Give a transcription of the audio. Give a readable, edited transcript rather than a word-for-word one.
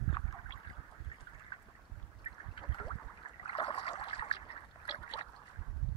(no speech)